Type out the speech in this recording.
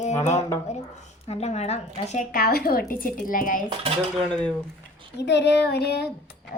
മണമുണ്ടോ? ഒരു നല്ല മണം, പക്ഷെ കവർ പൊട്ടിച്ചിട്ടില്ല ഗൈസ്. ഇതെന്തുവാണ് ദേവു? ഇതൊരു ഒരു